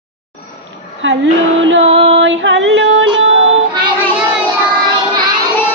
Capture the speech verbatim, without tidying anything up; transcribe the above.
హల్లులోయ్ హల్లులు.